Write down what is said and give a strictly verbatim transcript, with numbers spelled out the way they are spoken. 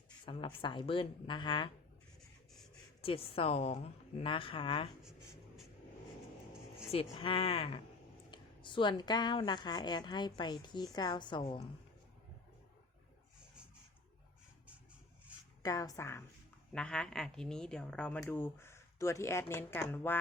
สำหรับสายเบิ้ลนะคะ เจ็ดสองนะคะ เจ็ดห้า ส่วน เก้า นะคะ แอดให้ไปที่ เก้าสอง เก้าสาม นะคะอ่ะทีนี้เดี๋ยวเรามาดูตัวที่แอดเน้นกันว่า